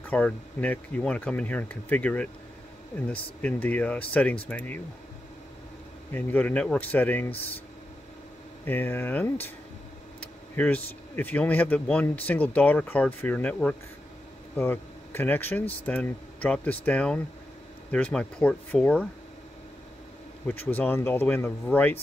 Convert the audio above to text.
Card NIC, you want to come in here and configure it in the settings menu. And you go to network settings, and here's, if you only have the one single Daughtercard for your network connections, then drop this down. There's my port 4, which was on all the way on the right